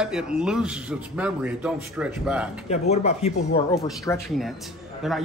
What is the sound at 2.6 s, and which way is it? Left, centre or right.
Speech, centre.